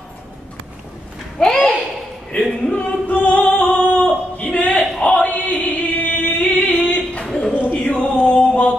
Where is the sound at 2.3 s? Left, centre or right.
Left.